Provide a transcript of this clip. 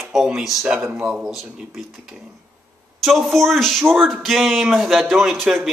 Only 7 levels and you beat the game. So for a short game that only took me